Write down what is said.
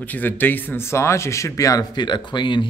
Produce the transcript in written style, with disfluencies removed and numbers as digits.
which is a decent size. You should be able to fit a queen in